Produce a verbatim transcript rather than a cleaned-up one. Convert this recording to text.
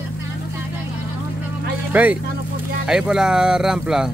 Pey, ahí por la rampla.